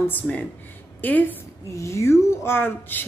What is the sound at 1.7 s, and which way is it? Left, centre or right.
Speech, left.